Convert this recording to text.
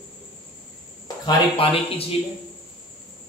खारे पानी की झील है।